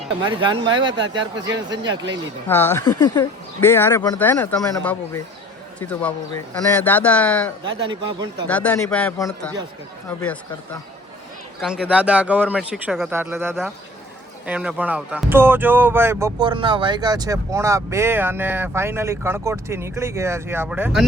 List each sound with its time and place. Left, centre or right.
0.2 s speech: centre
1.7 s speech: right
2.5 s speech: centre
7.6 s speech: centre
8.4 s speech: centre
11.6 s speech: centre